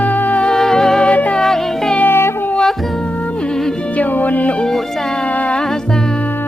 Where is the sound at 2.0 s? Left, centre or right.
Left.